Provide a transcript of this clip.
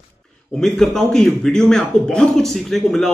उम्मीद करता हूं कि ये वीडियो में आपको बहुत कुछ सीखने को मिला।